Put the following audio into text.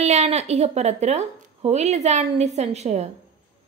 कल्याण इह परत्र होईल जाण निसंशय.